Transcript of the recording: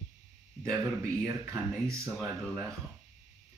דבר בעיר כנס רגליך.